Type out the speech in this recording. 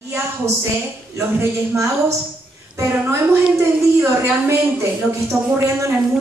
María, José, los Reyes Magos, pero no hemos entendido realmente lo que está ocurriendo en el mundo.